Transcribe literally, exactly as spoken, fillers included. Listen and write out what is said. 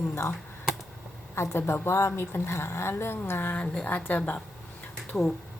เนาะ อาจจะแบบว่ามีปัญหาเรื่องงาน หรืออาจจะแบบ ถูก